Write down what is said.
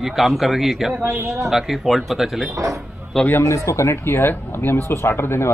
ये काम कर रही है क्या, ताकि फॉल्ट पता चले। तो अभी हमने इसको कनेक्ट किया है, अभी हम इसको स्टार्टर देने वाले।